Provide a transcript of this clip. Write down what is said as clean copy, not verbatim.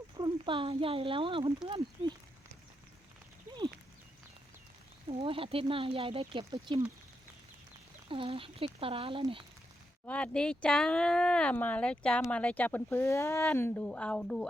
กรุนป่าใหญ่แล้วอ่ะเพื่อนๆนี่ นี่ โอ้ยอาทิตย์หน้ายายได้เก็บไปชิมพริกปลาร้าแล้วเนี่ย สวัสดีจ้า มาแล้วจ้า มาแล้วจ้าเพื่อนๆ ดูเอาดู